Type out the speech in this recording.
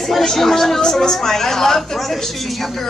So was my I love the picture you.